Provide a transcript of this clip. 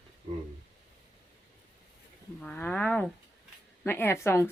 อืม ว้าว มาแอบส่อง